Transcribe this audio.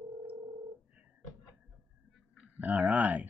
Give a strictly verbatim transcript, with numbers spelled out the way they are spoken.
All right.